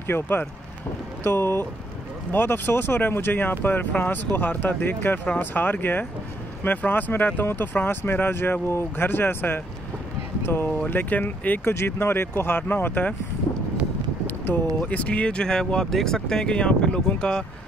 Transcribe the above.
के ऊपर। तो बहुत अफसोस हो रहा है मुझे यहाँ पर फ्रांस को हारता देखकर। फ्रांस हार गया है। मैं फ़्रांस में रहता हूँ तो फ्रांस मेरा जो है वो घर जैसा है। तो लेकिन एक को जीतना और एक को हारना होता है, तो इसलिए जो है वो आप देख सकते हैं कि यहाँ पे लोगों का।